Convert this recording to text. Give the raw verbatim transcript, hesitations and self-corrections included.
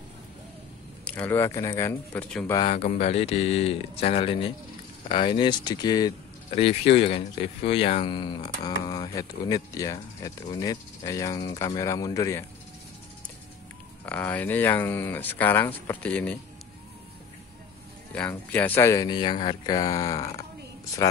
Halo agen-agen, berjumpa kembali di channel ini. Uh, ini sedikit review ya kan, review yang uh, head unit ya, head unit ya, yang kamera mundur ya. Uh, ini yang sekarang seperti ini, yang biasa ya, ini yang harga.